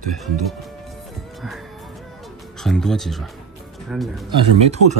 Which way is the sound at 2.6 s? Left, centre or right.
Centre.